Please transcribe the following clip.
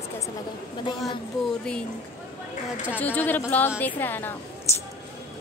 कैसा लगा बताइए ना। बहुत बोरिंग, बहुत जो जो मेरा ब्लॉग देख रहा है ना।